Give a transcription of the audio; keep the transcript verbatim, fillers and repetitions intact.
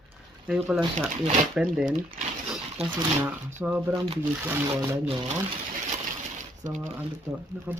Ngayon ko lang siya i-open din. Kasi nga, sobrang busy ang lola nyo. So, ano to, naka